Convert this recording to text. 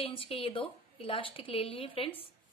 Inch के ये दो इलास्टिक ले लिए फ्रेंड्स।